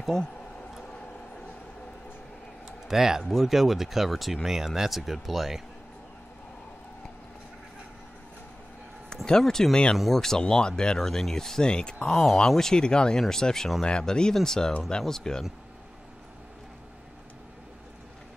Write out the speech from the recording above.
That, we'll go with the cover 2 man. That's a good play. Cover 2 man works a lot better than you think. Oh, I wish he'd have got an interception on that, but even so, that was good.